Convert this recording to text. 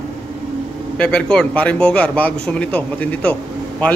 Peppercorn, paring Bogar, baka gusto mo nito, matindi to. Mahal.